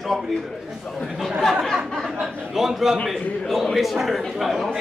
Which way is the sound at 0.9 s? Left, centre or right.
Centre.